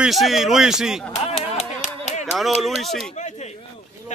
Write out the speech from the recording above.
Luisi, Luisi. Ganó Luisi.